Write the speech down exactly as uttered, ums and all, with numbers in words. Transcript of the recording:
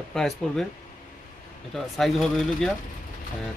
Price পড়বে, এটা size হবে হলো গিয়া।